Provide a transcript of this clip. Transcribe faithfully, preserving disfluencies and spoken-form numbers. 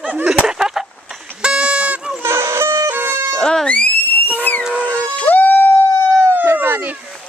Hyvä niin.